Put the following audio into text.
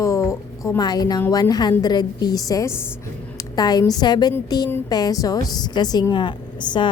Kumain ng 100 pieces times 17 pesos kasi nga sa